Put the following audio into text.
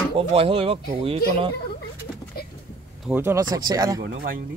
Có vòi hơi bác thổi cho nó sạch sẽ ra.